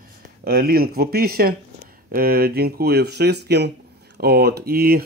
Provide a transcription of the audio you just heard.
Link w opisie. Dziękuję wszystkim. I.